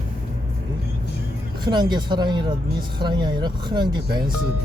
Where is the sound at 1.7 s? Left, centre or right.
Centre.